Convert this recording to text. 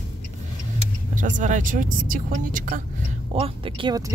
Разворачивайтесь тихонечко. О, такие вот.